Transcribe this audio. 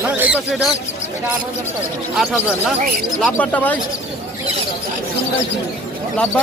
না, এই পাশে এটা 8,000 না? লাভবারটা ভাই, লাভবার।